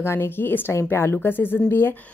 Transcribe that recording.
लगाने की। इस टाइम पे आलू का सीज़न भी है।